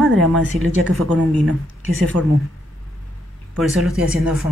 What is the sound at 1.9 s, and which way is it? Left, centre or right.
Speech, right.